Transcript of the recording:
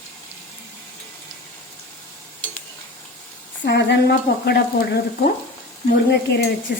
சாதாரணமாக பக்கோடா போடுறதுக்கும் முருங்கைக்கீரை வச்சு